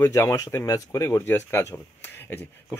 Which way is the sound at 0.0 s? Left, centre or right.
Left.